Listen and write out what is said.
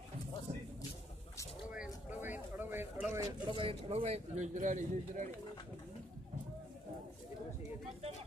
40 40 40 40 40، جوج دراري جوج دراري.